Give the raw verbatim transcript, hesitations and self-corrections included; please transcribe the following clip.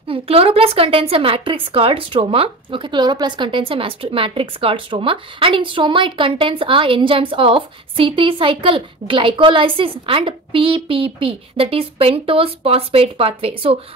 Chloroplast contains a matrix called stroma. Okay, chloroplast contains a matrix called stroma, and in stroma it contains uh, enzymes of C three cycle, glycolysis and P P P, that is pentose phosphate pathway. So